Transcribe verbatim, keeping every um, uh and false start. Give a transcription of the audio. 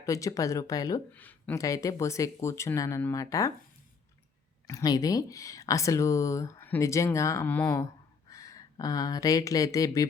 వచ్చి పది రూపాయలు. ఇంకైతే బస్సు ఎక్కి కూర్చున్నాను అనమాట. ఇది అసలు నిజంగా అమ్మో, రేట్లు అయితే బీ.